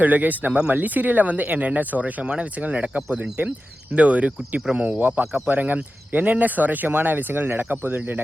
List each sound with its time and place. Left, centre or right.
0.0 s speech: right